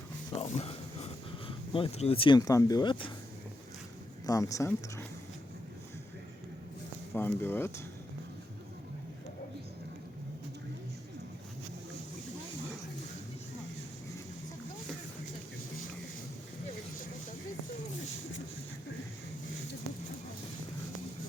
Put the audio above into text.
Правда. Ну і традиційно там бювет, там центр, там бювет.